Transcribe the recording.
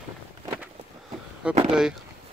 Huppatee.